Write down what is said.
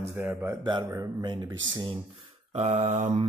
There, but that remained to be seen.